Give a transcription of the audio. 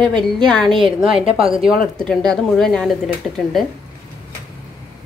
വലിയ ആണിയായിരുന്നു, അതിന്റെ പകുതിയോളം എടുത്തിട്ടുണ്ട്. അത് മുഴുവൻ ഞാൻ ഇതിലിട്ടിട്ടുണ്ട്.